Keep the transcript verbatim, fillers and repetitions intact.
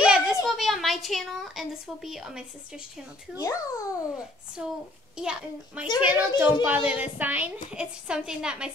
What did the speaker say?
Yeah, this will be on my channel, and this will be on my sister's channel too. Yo. So yeah, and my channel, So we're gonna be Don't Bother the Sign. It's something that my